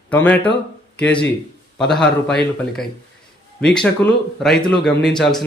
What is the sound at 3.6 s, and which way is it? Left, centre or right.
Speech, centre.